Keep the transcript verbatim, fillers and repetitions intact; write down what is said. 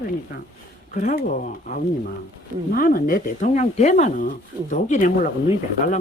그러니까 그러고 아버님아, 나는 내 대통령 되면은 독일 해물라고 눈이 별 갈라.